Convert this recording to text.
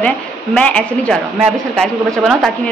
रहे हैं। मैं ऐसे नहीं जा रहा हूँ, मैं अभी सरकारी स्कूल का बच्चा बना हूँ ताकि।